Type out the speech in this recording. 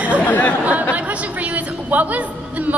My question for you is, what was the